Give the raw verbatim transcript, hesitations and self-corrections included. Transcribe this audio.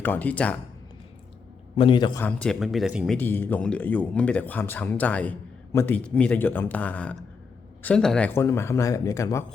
ก่อนที่จะ มันมีแต่ความเจ็บ มันมีแต่สิ่งไม่ดีหลงเหลืออยู่ มันมีแต่ความช้ำใจ มันติมีแต่หยดน้ำตา ฉะนั้นหลายๆคนมาทำนายแบบนี้กันว่า